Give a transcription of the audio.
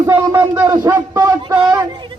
মুসলমানদের স্বার্থ রক্ষায়।